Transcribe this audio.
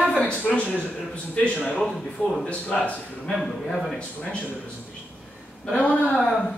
Have an exponential representation. I wrote it before in this class, if you remember. We have an exponential representation. But I want to